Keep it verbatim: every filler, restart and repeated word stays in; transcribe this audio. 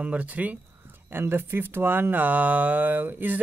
Number three. And the fifth one uh, is.